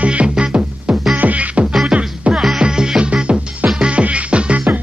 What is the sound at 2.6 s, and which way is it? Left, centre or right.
Music, centre.